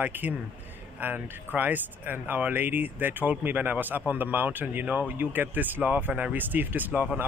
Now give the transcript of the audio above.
Like him. And Christ and Our Lady, they told me when I was up on the mountain, you know, you get this love, and I received this love on.